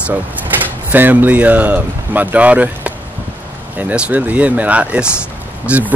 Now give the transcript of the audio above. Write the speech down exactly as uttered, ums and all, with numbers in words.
So family, uh, my daughter, and that's really it, man. I, it's just.